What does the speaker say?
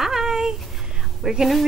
Hi! We're going to